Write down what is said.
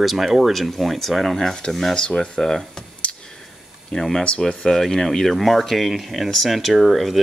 Is my origin point, so I don't have to mess with either marking in the center of